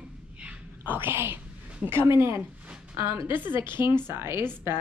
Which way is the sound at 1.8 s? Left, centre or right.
Right.